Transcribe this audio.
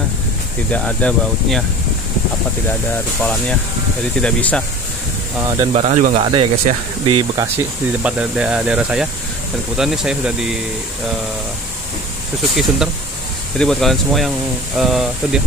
Tidak ada bautnya, apa tidak ada ripolannya, jadi tidak bisa. Dan barangnya juga nggak ada ya guys ya di Bekasi, di tempat daerah saya. Dan kebetulan ini saya sudah di Suzuki Sunter. Jadi buat kalian semua yang itu dia.